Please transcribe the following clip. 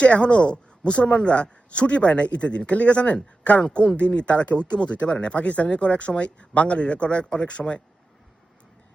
এখনো মুসলমানরা ছুটি পায় না ঈদের দিন। কেন জানেন? কারণ কোন দিনই তারা কেউ ঐক্যমত হইতে পারে না। পাকিস্তানের করে এক সময়, বাঙালিরা করে অনেক সময়।